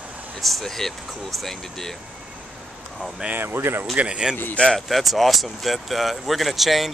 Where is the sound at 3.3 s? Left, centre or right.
Right.